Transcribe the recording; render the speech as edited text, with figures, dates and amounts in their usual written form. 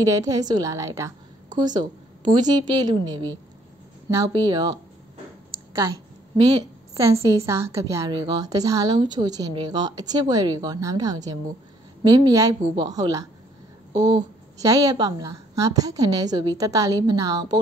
တဲ့ထဲဆူလာလိုက်တာခုဆိုဘူးကြီးပြေးလူနေပြီ။နောက်ပြီးတော့ကဲမင်းစံစီစားကြပြတွေကတခြားလုံးချိုချင်တွေကအချစ်ပွဲတွေကနားမထောင်ခြင်းဘူး။မင်းမရိုက်ဘူးပေါ့ဟုတ်လား။အိုးရိုက်ရက်ပါမလားငါဖက်ခနဲ့ဆိုပြီးတတလေးမနာအောင်ပုတ်။